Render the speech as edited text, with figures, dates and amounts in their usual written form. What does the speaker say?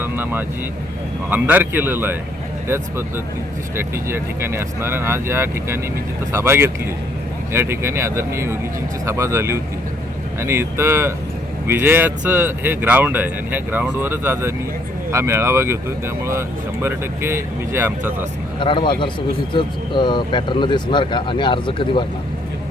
माझी आमदार केलेलं आहे, त्याच पद्धतीची स्ट्रॅटेजी या ठिकाणी असणार आहे. आणि आज या ठिकाणी मी जिथं सभा घेतली, या ठिकाणी आदरणीय योगीजींची सभा झाली होती आणि इथं विजयाचं हे ग्राउंड आहे आणि ह्या ग्राउंडवरच आज आम्ही हा मेळावा घेतो. त्यामुळं 100% विजय आमचाच असणार. कराड बाजार समितीचंच पॅटर्न दिसणार का आणि अर्ज कधी भरणार?